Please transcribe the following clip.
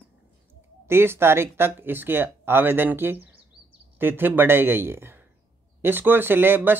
30 तारीख तक इसके आवेदन की तिथि बढ़ाई गई है। इसको सिलेबस।